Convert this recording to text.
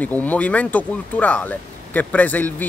Un movimento culturale che prese il via.